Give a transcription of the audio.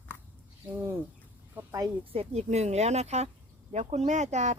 นี่ก็ไปอีกเสร็จอีกหนึ่งแล้วนะคะ เดี๋ยวคุณแม่จะ